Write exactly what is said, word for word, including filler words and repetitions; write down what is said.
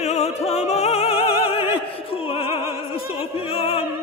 T'amai, questo pianto.